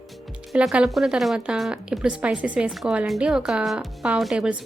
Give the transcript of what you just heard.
ఇలా కలుపుకున్న తర్వాత ఇప్పుడు స్పైసెస్ వేసుకోవాలండి. ఒక పావు టేబుల్